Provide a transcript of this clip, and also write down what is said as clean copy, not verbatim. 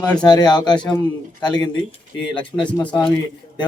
సారి అవకాశం కలిగింది ఈ లక్ష్మీనరసింహస్వామి.